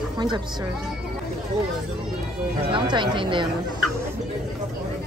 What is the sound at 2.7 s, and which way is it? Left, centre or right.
Speech, centre.